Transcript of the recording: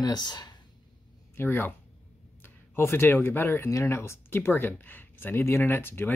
Here we go. Hopefully today will get better and the internet will keep working because I need the internet to do my